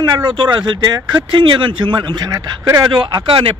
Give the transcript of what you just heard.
날로 돌아왔을 때 커팅력은 정말 엄청났다. 그래가지고 아까 내